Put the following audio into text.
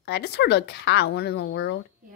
I just heard a cow. What in the world?